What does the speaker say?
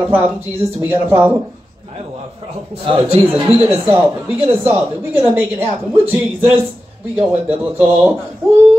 A problem, Jesus? Do we got a problem? I have a lot of problems. Oh, Jesus, we gonna solve it. We gonna solve it. We gonna make it happen with Jesus. We going biblical. Woo!